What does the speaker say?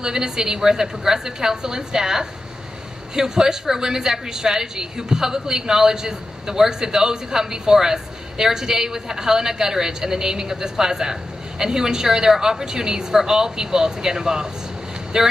Live in a city with a progressive council and staff who push for a women's equity strategy, who publicly acknowledges the works of those who come before us. They are today with Helena Gutteridge and the naming of this plaza, and who ensure there are opportunities for all people to get involved. There are